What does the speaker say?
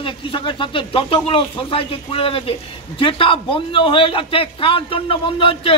কৃষকের সাথে যতগুলো সোসাইটি খুলে রেখেছে, যেটা বন্ধ হয়ে যাচ্ছে, কার জন্য বন্ধ হচ্ছে?